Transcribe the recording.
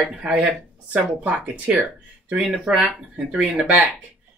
I have several pockets here, 3 in the front and 3 in the back.